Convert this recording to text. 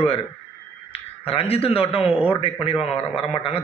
ரஞ்சித் இந்த வட்டம் ஓவர்டேக் பண்ணிடுவாங்க, வரமாட்டாங்க.